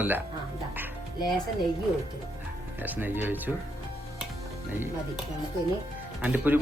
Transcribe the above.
അല്ല. ലേശം നെയ്യ് ഒഴിച്ചു. ലേശം നെയ്യ് ഒഴിച്ചു. നെയ്യ് മതി. നമുക്കിനി അണ്ടിപ്പരിപ്പ്.